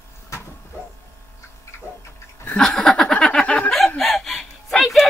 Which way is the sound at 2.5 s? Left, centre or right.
Centre.